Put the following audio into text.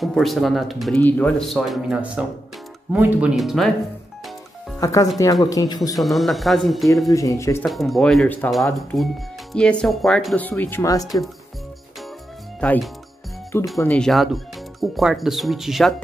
Com porcelanato brilho, olha só a iluminação. Muito bonito, não é? A casa tem água quente funcionando na casa inteira, viu, gente? Já está com boiler instalado, tudo. E esse é o quarto da suíte master. Tá aí. Tudo planejado. O quarto da suíte já